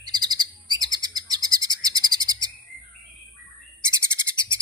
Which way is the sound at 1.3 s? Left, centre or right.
Centre.